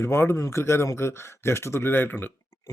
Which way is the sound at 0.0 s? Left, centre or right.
Left.